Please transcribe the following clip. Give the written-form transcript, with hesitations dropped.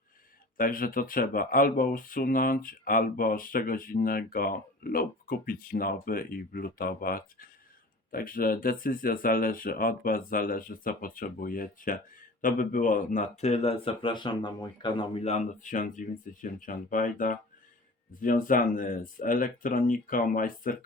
Także to trzeba albo usunąć, albo z czegoś innego lub kupić nowy i wlutować. Także decyzja zależy od Was, zależy, co potrzebujecie. To by było na tyle. Zapraszam na mój kanał Milano 1970 Wajda, związany z elektroniką, majsterkowaniem.